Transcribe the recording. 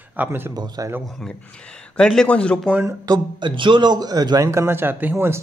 आप में से बहुत सारे लोग होंगे। करंटली कौन 0. तो जो लोग ज्वाइन करना चाहते हैं वो।